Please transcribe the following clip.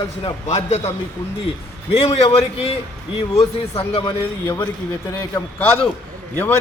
బాధ్యత మీకుంది. మేము ఎవరికి ఈ ఓసీ సంఘం అనేది ఎవరికి వ్యతిరేకం కాదు. ఎవరి.